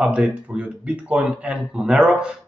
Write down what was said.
Update for you Bitcoin and Monero.